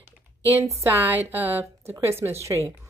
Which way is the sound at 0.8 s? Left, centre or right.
Right.